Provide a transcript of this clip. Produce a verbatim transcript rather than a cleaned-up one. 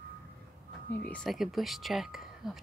Maybe it's like a bush track.